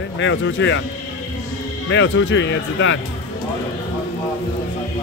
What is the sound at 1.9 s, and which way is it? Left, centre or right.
Speech, left.